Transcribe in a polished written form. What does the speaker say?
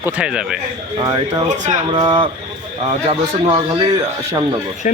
কোথায় যাবে? এটা হচ্ছে আমরা যাবে হচ্ছে নোয়াখালী শ্যামনগর।